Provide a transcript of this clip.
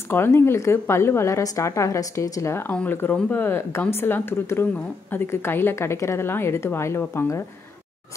குழந்தைங்களுக்கு பல் வளர ஸ்டார்ட் ஆகிற ஸ்டேஜில் அவங்களுக்கு ரொம்ப கம்ஸ் எல்லாம் துரு துருங்கும். அதுக்கு கையில் கிடைக்கிறதெல்லாம் எடுத்து வாயில் வைப்பாங்க.